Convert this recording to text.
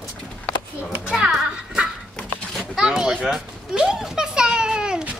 Titta! Ja, vad är Min present!